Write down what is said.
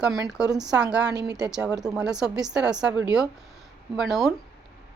Comment करून सांगा आणि मी त्याच्यावर तुम्हाला सविस्तर असा व्हिडिओ बनवून.